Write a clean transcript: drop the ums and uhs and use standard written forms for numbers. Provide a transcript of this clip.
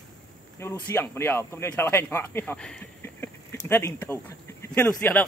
Nyu lusiang pendiau, ke pendiau jalai nya. Enda dintu. Nyu lusiang dah.